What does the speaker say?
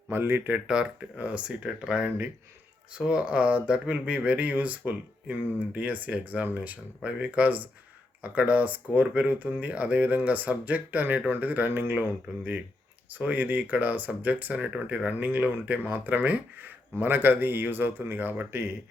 మళ్ళీ TET are CTET రాయండి. So that will be very useful in DSC examination. Why? Because అక్కడ score పెరుగుతుంది, అదేవిధంగా సబ్జెక్ట్ అనేటువంటిది రన్నింగ్లో ఉంటుంది. సో ఇది ఇక్కడ సబ్జెక్ట్స్ అనేటువంటి రన్నింగ్లో ఉంటే మాత్రమే మనకు అది యూజ్ అవుతుంది కాబట్టి.